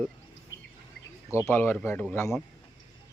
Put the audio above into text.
గోపాలవారిపేట గ్రామం.